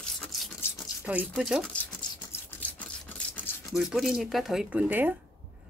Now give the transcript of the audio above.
더 이쁘죠? 물 뿌리니까 더 이쁜데요?